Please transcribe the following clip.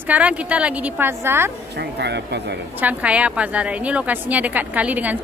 Sekarang kita lagi di Pasar Çankaya Pazarı. Çankaya Pazarı. Ini lokasinya dekat kali dengan